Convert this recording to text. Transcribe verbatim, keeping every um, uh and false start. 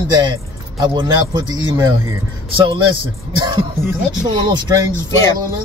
That I will not put the email here. So listen, I just don't want no strangers following us.